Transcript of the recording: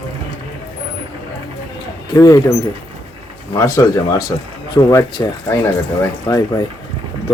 કેવી આઈટમ છે? માર્શલ છે, માર્શલ. શું વાત છે! કાંઈ ના ઘટે ભાઈ. ભાઈ ભાઈ.